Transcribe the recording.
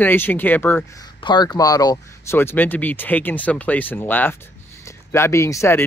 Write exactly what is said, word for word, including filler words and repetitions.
Destination camper, park model, so it's meant to be taken someplace and left. That being said, it